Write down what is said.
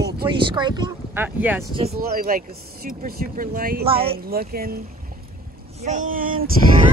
Were you scraping? Yes, just like super, super light and looking. Fantastic.